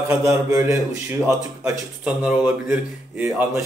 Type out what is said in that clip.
Kadar böyle ışığı açık tutanlar olabilir.